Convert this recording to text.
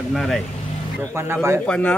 आहे. रोपांना. रोपांना.